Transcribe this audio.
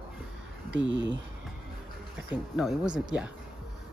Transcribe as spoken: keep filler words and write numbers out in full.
The, I think, no, it wasn't, yeah.